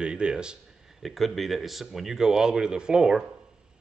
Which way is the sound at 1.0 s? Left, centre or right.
Centre.